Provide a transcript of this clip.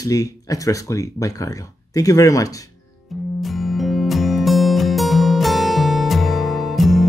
At Frescoli by Carlo. Thank you very much.